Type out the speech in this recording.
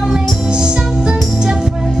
Me something different.